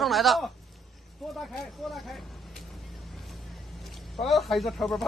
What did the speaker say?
上来的。锁打开，锁打开。把孩子头把。